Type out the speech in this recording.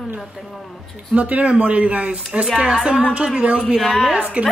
No tengo muchos. No tiene memoria, you guys. Es que hace muchos videos virales que